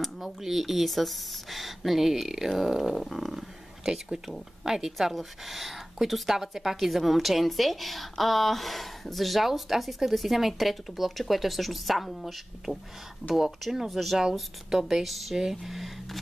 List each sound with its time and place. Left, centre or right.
0.0 s a woman's voice: centre
3.8 s a woman's voice: centre